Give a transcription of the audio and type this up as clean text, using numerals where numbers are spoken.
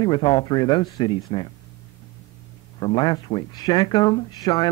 With all three of those cities now from last week. Shechem, Shiloh,